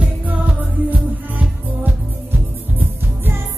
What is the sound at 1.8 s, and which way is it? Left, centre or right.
Music, right.